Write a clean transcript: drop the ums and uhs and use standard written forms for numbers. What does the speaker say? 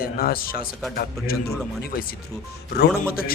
ಶಾಸಕ ಡಾಕ್ಟರ್ ಚಂದ್ರು ಲಮಾಣಿ ವಹಿಸಿದ್ರು. ರೋಣ.